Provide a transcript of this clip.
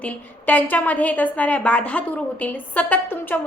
त्यांच्यामध्ये येत असणाऱ्या बाधा दूर होतील. सतत तुमच्या.